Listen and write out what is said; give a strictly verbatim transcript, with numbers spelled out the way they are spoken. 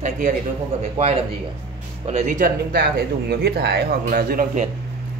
Tay kia thì tôi không cần phải quay làm gì cả. Còn ở dưới chân chúng ta có thể dùng huyết hải hoặc là dương lăng tuyệt.